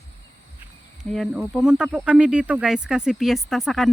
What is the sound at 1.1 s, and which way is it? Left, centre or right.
Speech, centre.